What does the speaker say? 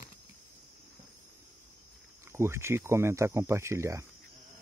Curtir, comentar, compartilhar.